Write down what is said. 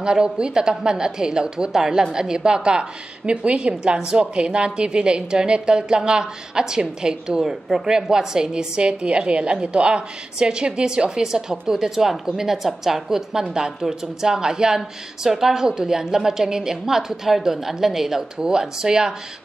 Anga ropui taka hman a theih loh thu tarlan a nih bakah mipui him tlan zawk theih nan TV leh internet kaltlanga a chhim theih tur program buatsaih ni se tih a rel a ni tawh a. Serchhip DC Office a thawktute chuan kumina Chapchar Kut hman dan tur chungchangah hian sorkar hotu lian lam atangin engmah thu thar dawn an la neih loh thu an sawi a.